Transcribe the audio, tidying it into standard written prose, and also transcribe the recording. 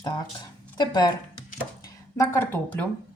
Так, тепер на картоплю.